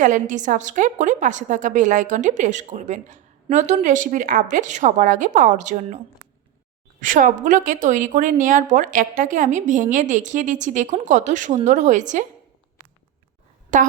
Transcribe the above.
চ্যানেলটি সাবস্ক্রাইব করে পাশে থাকা বেল আইকনটি প্রেস করবেন নতুন রেসিপির আপডেট সবার আগে পাওয়ার জন্য। সবগুলোকে তৈরি করে নেওয়ার পর একটাকে আমি ভেঙে দেখিয়ে দিচ্ছি, দেখুন কত সুন্দর হয়েছে।